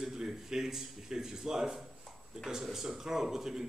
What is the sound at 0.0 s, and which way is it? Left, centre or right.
Speech, centre.